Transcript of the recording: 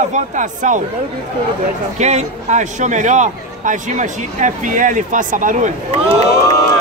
Votação. Quem achou melhor as rimas de FL, faça barulho.